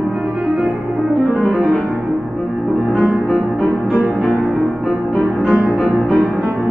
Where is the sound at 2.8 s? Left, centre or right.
Centre.